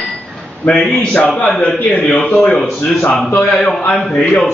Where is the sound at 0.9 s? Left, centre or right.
Left.